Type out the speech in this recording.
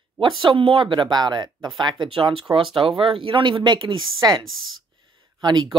What's so morbid about it? The fact that John's crossed over? You don't even make any sense. Honey, go.